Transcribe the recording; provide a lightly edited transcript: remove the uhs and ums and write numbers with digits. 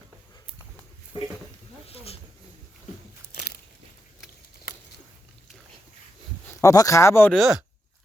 เอาผักขาบ่เด้อ